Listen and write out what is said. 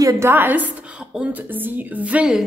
Hier da ist und sie will.